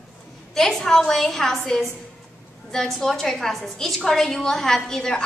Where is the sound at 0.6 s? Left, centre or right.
Centre.